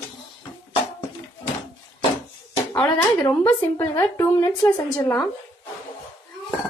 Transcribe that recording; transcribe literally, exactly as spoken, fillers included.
அவ்வளோதான். இது ரொம்ப சிம்பிளுங்க, டூ மினிட்ஸில் செஞ்சிடலாம்.